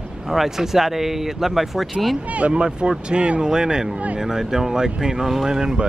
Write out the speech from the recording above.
All right, so is that a 11 by 14? 11 by 14 linen, and I don't like painting on linen, but